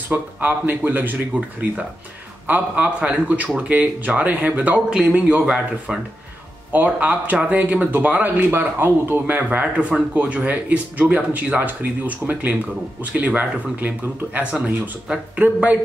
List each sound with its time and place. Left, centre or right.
0.1 s speech: right
5.4 s speech: centre
6.7 s speech: right
9.2 s speech: right